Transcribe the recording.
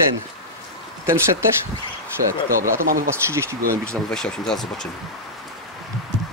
Ten wszedł też? Wszedł, dobra. A to mamy chyba z 30 gołębi, czy tam 28, zaraz zobaczymy.